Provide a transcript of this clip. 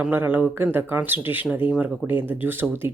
Tumbler அளவுக்கு இந்த concentration அதிகமாக இருக்கக்கூடிய இந்த ஜூஸை ஊற்றி.